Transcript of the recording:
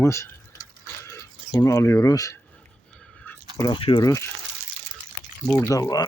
Bunu alıyoruz. Bırakıyoruz. Burada var.